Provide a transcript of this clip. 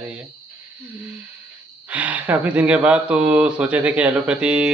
रही है काफ़ी दिन के बाद। तो सोचे थे कि एलोपैथी।